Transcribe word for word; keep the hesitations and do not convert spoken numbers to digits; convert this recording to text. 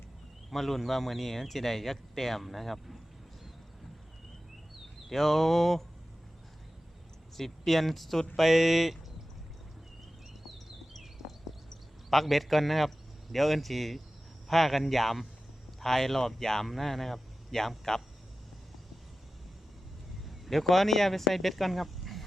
มาลุ้นว่ามื้อนี้มันสิได้จักแต้มนะครับ เดี๋ยว สิเปลี่ยนสุดไป ปักเบ็ดก่อนนะครับ เดี๋ยวเอิ้นสิพากันยาม ทายรอบยามนะนะครับ ยามกลับ เดี๋ยวขออนุญาตไปใส่เบ็ดก่อนครับ